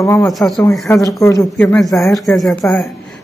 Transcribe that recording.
तमाम असासों की कदर को रुपये में ज़ाहिर किया जाता है।